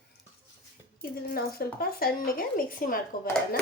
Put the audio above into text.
ಇದನ್ನು ನಾವು ಸ್ವಲ್ಪ ಸಣ್ಣಗೆ ಮಿಕ್ಸಿ ಮಾಡ್ಕೊಬರೋಣ.